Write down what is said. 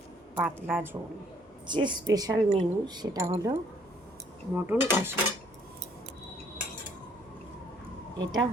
পাতলা ঝোল। যে স্পেশাল মেনু সেটা হলো মটন কষা। এটা।